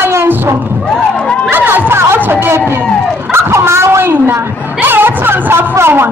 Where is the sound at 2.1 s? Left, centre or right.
Right.